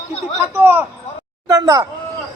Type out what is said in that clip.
किती खातो? दंडा.